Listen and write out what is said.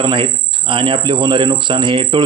नाहीत आणि आपले होणारे नुकसान हे टळू.